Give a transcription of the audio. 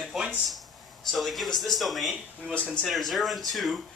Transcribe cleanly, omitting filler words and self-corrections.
Points. So they give us this domain. We must consider 0 and 2.